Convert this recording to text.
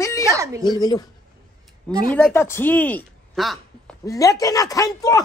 मिल मिलू मिले त छी। हां लेकिन अखन तो।